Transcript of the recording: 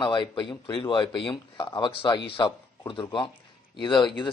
வாய்ப்பையும் தொழில் வாய்ப்பையும் அவக்ஸா ஈஷாப் கொடுத்துருக்கோம். இதை.